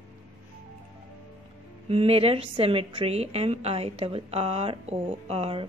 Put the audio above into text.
Mirror symmetry, MIRROR.